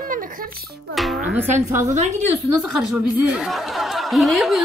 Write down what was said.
Bana karışma. Ama sen fazladan gidiyorsun. Nasıl karışma? Bizi hile yapıyorsun.